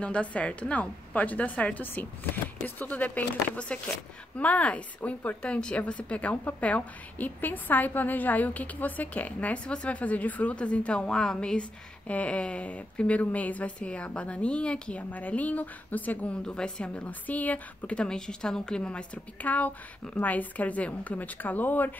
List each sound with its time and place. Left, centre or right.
0.0 s a woman's voice: left
3.5 s a woman's voice: left
15.0 s a woman's voice: left
16.4 s a woman's voice: centre
17.9 s a woman's voice: centre; by 21.9 s left